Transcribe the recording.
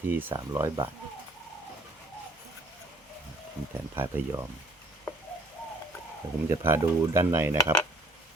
ที่ 300 บาท ขุนแผนพายพยอม เดี๋ยวผมจะพาดูด้านในนะครับ